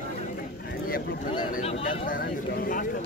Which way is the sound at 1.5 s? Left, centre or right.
Left.